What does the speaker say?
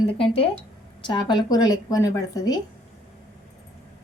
ఎందుకంటే చేపల కూరలు ఎక్కువనే పడుతుంది.